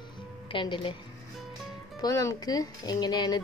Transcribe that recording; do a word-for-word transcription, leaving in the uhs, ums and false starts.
കണ്ടില്ലേ? അപ്പോൾ നമുക്ക് എങ്ങനെയാണ്